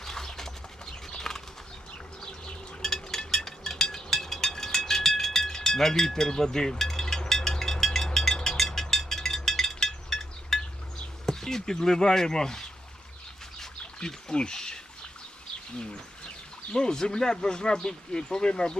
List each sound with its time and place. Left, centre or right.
0.0 s bird: centre
1.3 s bird flight: centre
2.8 s a sound: centre
9.4 s clink: centre
11.3 s speech: centre
13.6 s pour: left
16.7 s speech: left